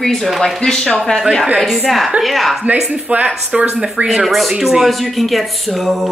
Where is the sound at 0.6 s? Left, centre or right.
Left.